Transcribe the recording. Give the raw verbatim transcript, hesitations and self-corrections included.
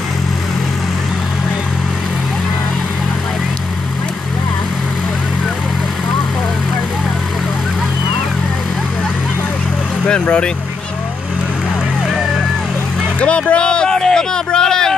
Spin, Brody. Come on, bro. Come on, Brody.